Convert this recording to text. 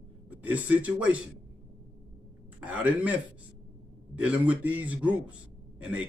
But this situation out in Memphis, dealing with these groups and they